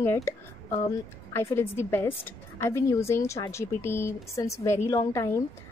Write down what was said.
It. I feel it's the best. I've been using ChatGPT since very long time.